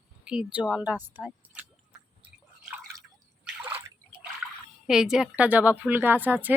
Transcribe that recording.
কি জল রাস্তায়। এই যে একটা জবা ফুল গাছ আছে।